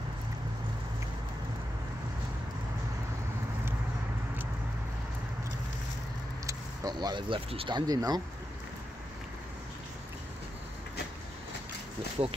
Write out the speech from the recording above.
Don't know why they've left it standing now. But fuck.